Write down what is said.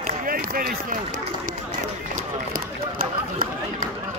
Great finish, though.